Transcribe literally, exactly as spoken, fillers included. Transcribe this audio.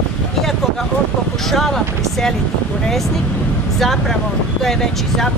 Iako ga on pokušava priseliti u Resnik, zapravo to je već i